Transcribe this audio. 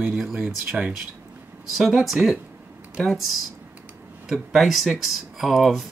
Immediately it's changed. So that's it. That's the basics of